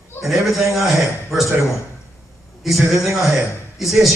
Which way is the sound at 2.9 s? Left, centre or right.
Centre.